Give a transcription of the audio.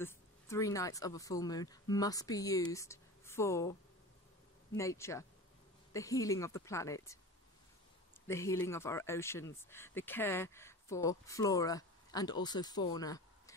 The 3 nights of a full moon must be used for nature, the healing of the planet, the healing of our oceans, the care for flora and also fauna.